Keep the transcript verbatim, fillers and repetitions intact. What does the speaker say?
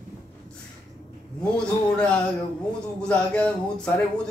मूंह तूं हून मूंह तूं कुसै आखेआ, मूंह सारे मूंह।